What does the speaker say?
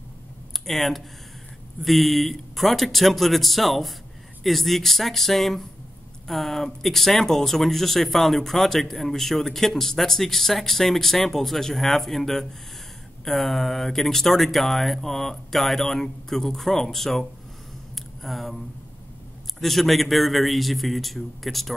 And the project template itself is the exact same example. So when you just say File New Project and we show the kittens, that's the exact same examples as you have in the Getting Started guide on Google Chrome. So this should make it very, very easy for you to get started.